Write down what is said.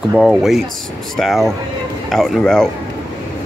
Ball weights, style, out and about.